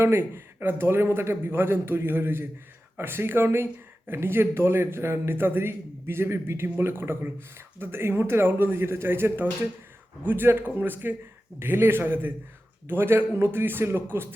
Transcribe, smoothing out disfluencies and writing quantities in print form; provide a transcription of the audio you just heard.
কারণেই একটা দলের মধ্যে একটা বিভাজন তৈরি হয়ে রয়েছে। আর সেই কারণেই নিজের দলের নেতাদেরই বিজেপির বি টিম বলে খোঁটা করলেন। অর্থাৎ এই মুহূর্তে রাহুল গান্ধী যেটা চাইছেন তা হচ্ছে গুজরাট কংগ্রেসকে ঢেলে সাজাতে। 2029-এর লক্ষ্য।